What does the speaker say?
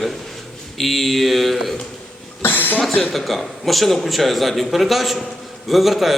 І ситуація така: машина включає задню передачу, вивертає.